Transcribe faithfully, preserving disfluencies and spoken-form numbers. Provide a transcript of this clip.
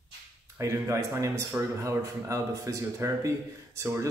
How you doing, guys? My name is Fergal Howard from Alba Physiotherapy. So we're just